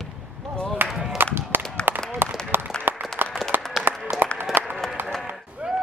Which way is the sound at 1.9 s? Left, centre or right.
Right.